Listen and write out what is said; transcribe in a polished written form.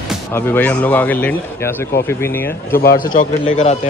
अभी भाई हम लोग आगे लिंट, यहाँ से कॉफ़ी पीनी है। जो बाहर से चॉकलेट लेकर आते हैं।